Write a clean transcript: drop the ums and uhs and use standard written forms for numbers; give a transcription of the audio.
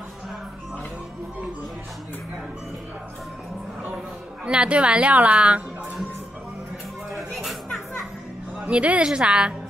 你俩兑完料啦？你兑的是啥？